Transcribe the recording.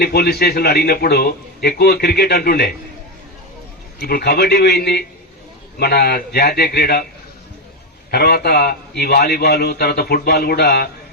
Police స్టేషన్లో అడిగినప్పుడు ఎక్కువ క్రికెట్ అంటుండే. ఇప్పుడు కబడ్డీ పోయింది మన జాతీయ క్రీడ. తర్వాత ఈ వాలీబాల్, తర్వాత ఫుట్బాల్ కూడా.